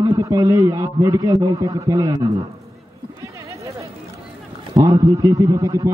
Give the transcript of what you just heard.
से पहले ही आप मेडिकल हॉल तक चले आएंगे। और केसी भाषा के।